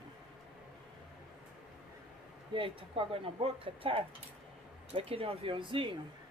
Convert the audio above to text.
E aí, tá com água na boca? Tá? Vai querer um aviãozinho?